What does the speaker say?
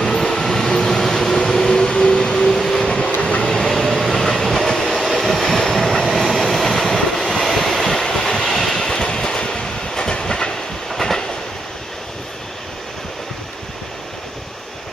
(no speech)